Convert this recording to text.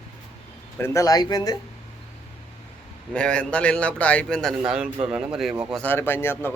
మరి ఇందాక ఆగిపోయింది, మేము ఇందాక వెళ్ళినప్పుడు ఆగిపోయిందండి 4 ఫ్లోర్లోనే. మరి ఒక్కోసారి పని చేస్తుంది.